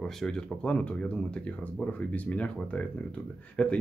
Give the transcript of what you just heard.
Все идет по плану, то я думаю, таких разборов и без меня хватает на ютубе. Это